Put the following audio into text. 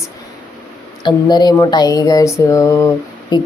అందరేమో tigers.